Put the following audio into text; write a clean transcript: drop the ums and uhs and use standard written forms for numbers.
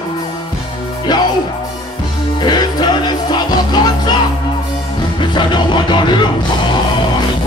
Yo, it's turning Saba. Me said you want to live.